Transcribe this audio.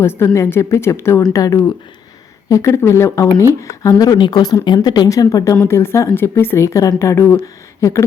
వస్తుంది అని చెప్పి చెప్తూ ఉంటాడు. ఎక్కడికి వెళ్ళావు అవని, అందరూ నీకోసం ఎంత టెన్షన్ పడ్డామో తెలుసా అని చెప్పి శ్రీకర్ అంటాడు. ఎక్కడికి